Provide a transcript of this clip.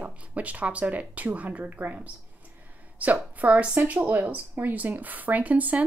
which tops out at 200 grams. So for our essential oils, we're using frankincense.